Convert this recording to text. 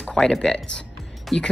quite a bit. You could